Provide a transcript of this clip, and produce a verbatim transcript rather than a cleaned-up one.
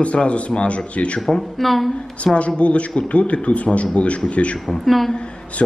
Сразу смажу кетчупом. Ну. Смажу булочку тут і тут смажу булочку кетчупом. Ну. Все.